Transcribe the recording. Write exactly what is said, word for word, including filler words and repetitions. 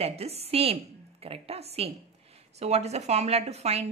That is same, correct? Same. So what is the formula to find?